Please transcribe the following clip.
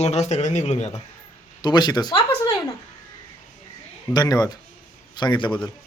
दोन रस्त्याकडे निघलो मी आता, तू बशीतच. वापस जाऊ ना. धन्यवाद सांगितल्याबद्दल.